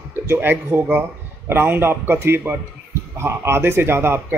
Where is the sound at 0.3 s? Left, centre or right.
Right.